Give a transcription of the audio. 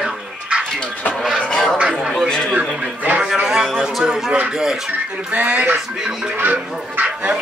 Man, I told you I got you. In the bag.